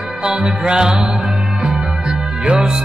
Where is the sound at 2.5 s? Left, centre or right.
Right.